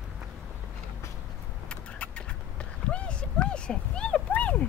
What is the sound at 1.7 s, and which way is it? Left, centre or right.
Clip-clop, centre.